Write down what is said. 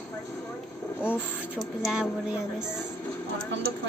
Of, çok güzel vuruyoruz. Arkamda.